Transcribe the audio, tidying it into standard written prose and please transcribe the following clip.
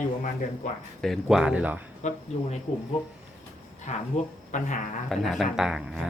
อยู่ประมาณเดือนกว่า เดือนกว่าเลยเหรอ ก็อยู่ในกลุ่มพวกถามพวกปัญหา ปัญหาต่างๆ